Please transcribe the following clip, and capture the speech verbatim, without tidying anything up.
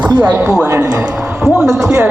નથી આપ્યું એણે, હું નથી.